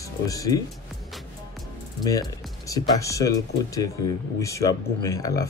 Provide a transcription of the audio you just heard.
Osi. Men se pa sèl kote ke Ris yo ap goumen a la.